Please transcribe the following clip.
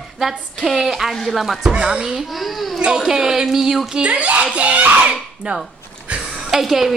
That's K. Angela Matsunami, aka Miyuki, aka no, aka.